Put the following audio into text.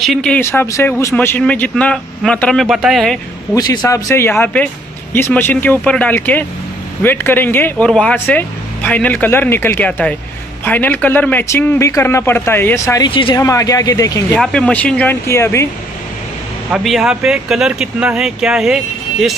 Machine के हिसाब से उस मशीन में जितना मात्रा में बताया है उस हिसाब से यहाँ पे इस मशीन के ऊपर डाल के वेट करेंगे और वहाँ से फाइनल कलर निकल के आता है। Final colour matching भी करना पड़ता है। ये सारी चीज़ें हम आगे आगे देखेंगे। यहाँ पे मशीन ज्वाइन की है अभी। अभी यहाँ पे कलर कितना है क्या है ये।